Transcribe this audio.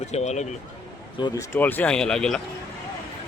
છે, અલગ અલગ જો સ્ટોલ છે અહીંયા લાગેલા.